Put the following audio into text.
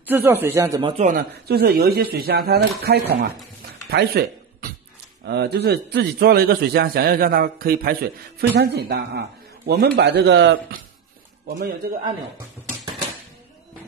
制作水箱怎么做呢？就是有一些水箱，它那个开孔啊，排水，就是自己做了一个水箱，想要让它可以排水，非常简单啊。我们有这个按钮。